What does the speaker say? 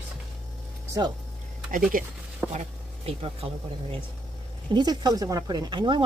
So I did get water, paper, color, whatever it is. And these are the colors I want to put in. I know I want.